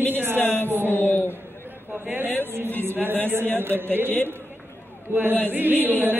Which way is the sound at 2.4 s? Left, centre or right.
Right.